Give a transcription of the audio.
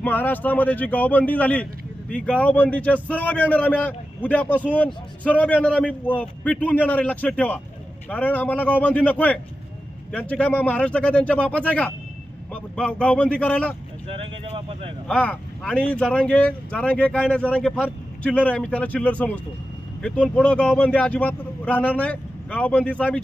महाराष्ट्रामध्ये जी गावबंदी झाली ती गावबंदीचे सर्व बॅनर आम्ही उद्यापासून सर्व बॅनर आम्ही पिटवून देणार आहे, लक्षात ठेवा. कारण आम्हाला गावबंदी नकोय. त्यांचे काय महाराष्ट्र काय त्यांच्या बापाच आहे का गावबंदी करायला? हा, आणि जरांगे काय नाही, जरांगे फार चिल्लर आहे, आम्ही त्याला चिल्लर समजतो. इथून पुढं गावबंदी अजिबात राहणार नाही. गावबंदीचा आम्ही.